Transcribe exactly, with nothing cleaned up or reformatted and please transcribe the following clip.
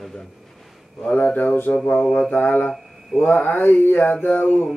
Wala dawuh sapa Allah Ta'ala wa ayyadahum.